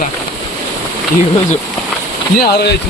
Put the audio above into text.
ఈరోజు. ఇదే 6 రోజు.